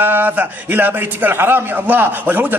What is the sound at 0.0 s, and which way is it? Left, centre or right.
A man's voice, right.